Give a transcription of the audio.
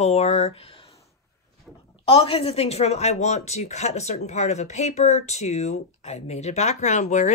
For all kinds of things, from I want to cut a certain part of a paper to I made a background, where